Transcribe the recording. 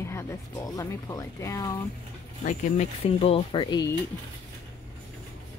I have this bowl. Let me pull it down. Like a mixing bowl for 8.